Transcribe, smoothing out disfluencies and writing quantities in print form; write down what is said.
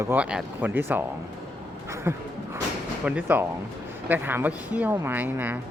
แล้วก็ add คนที่สอง คนที่สอง แต่ถามว่าเคี่ยวไหมนะ